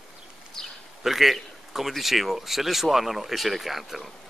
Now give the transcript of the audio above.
Perché, come dicevo, se le suonano e se le cantano.